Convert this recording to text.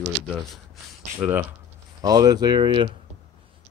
What it does. But all this area.